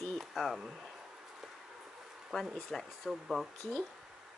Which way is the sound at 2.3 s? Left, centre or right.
Centre.